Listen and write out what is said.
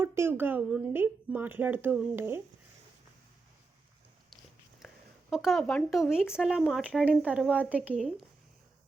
సపోర్టివ్గా ఉండి మాట్లాడుతూ ఉండే. ఒక 1-2 వీక్స్ అలా మాట్లాడిన తర్వాతకి.